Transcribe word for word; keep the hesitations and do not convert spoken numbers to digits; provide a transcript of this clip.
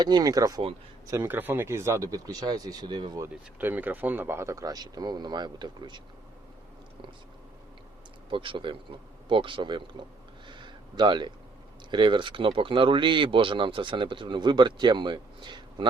Задній мікрофон — це мікрофон, який ззаду підключається і сюди виводиться. Той мікрофон набагато кращий, тому воно має бути включено. Ось. Поки що вимкну. Поки що вимкну. Далі. Реверс кнопок на рулі. Боже, нам це все не потрібно. Вибор теми. В